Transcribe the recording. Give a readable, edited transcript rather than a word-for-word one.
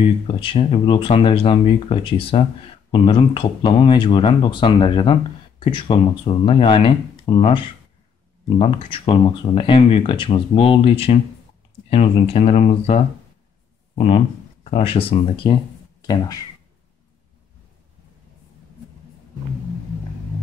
Büyük bir açı. Bu 90 dereceden büyük bir açıysa bunların toplamı mecburen 90 dereceden küçük olmak zorunda. Yani bunlar bundan küçük olmak zorunda. En büyük açımız bu olduğu için en uzun kenarımız da bunun karşısındaki kenar.